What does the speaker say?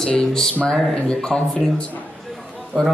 Say you're smart and you're confident.